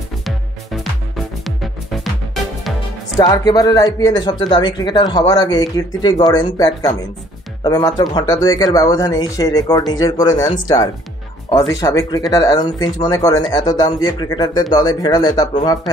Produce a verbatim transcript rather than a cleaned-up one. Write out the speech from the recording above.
Starc এবারের আইপিএলে সবচেয়ে দামি ক্রিকেটার হওয়ার আগে এই কীর্তিটি গড়েন প্যাট কামিন্স। তবে মাত্র ঘন্টা দুয়েকের ব্যবধানেই সেই রেকর্ড নিজের করে নেন স্টার্ক। অজি সাবেক ক্রিকেটার অ্যারন ফিঞ্চ মনে করেন, এত দাম দিয়ে ক্রিকেটারদের দলে ভেড়ালে তা প্রভাব।